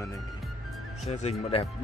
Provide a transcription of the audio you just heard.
Xe rình mà đẹp.